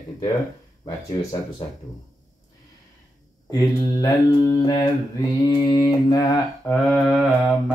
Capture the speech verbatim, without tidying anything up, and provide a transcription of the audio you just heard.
Kita baca satu-satu. Illal ladzina.